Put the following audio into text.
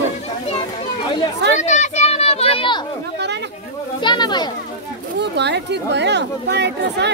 सानो भयो, सानो भयो। ऊ भयो, ठिक भयो। प्यान्ट र सर्ट।